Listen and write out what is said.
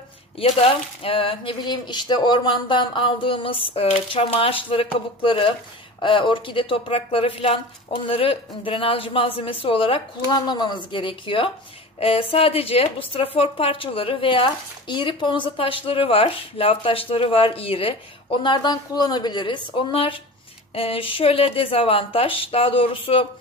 Ya da ne bileyim işte ormandan aldığımız çam ağaçları, kabukları, orkide toprakları filan, onları drenaj malzemesi olarak kullanmamamız gerekiyor. Sadece bu strafor parçaları veya iğri ponza taşları var, lav taşları var iğri. Onlardan kullanabiliriz. Onlar şöyle dezavantaj, daha doğrusu.